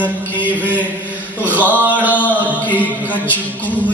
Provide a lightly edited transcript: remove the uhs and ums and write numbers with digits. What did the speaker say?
کیوے غاړه کې کچکول.